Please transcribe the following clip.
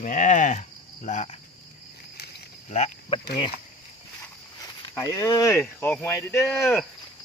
แหม่ ละ ละบัดนี้ ไข่เอ้ย ขอหวยเด้อ